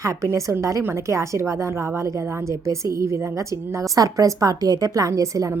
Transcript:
Happiness ఉండాలి, మనకి ఆశీర్వాదం రావాలి కదా అని చెప్పేసి ఈ విధంగా చిన్నగా సర్ప్రైజ్ పార్టీ అయితే ప్లాన్ చేసేయాలి.